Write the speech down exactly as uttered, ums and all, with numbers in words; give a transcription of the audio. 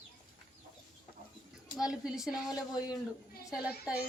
వాళ్ళు పిలిచిన వాళ్ళే పోయిండు, సెలెక్ట్ అయ్యి.